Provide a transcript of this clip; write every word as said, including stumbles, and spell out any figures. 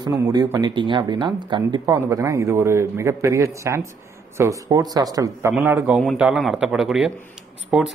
முடிவு பண்ணிட்டீங்க அப்படின்னா கண்டிப்பாக வந்து பார்த்தீங்கன்னா இது ஒரு மிகப்பெரிய chance. So sports hostel Tamil Nadu கவர்மெண்ட்டால் நடத்தப்படக்கூடிய sports.